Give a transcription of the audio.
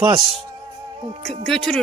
Pas. Götürür.